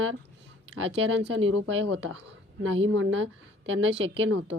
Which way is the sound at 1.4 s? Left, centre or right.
Right.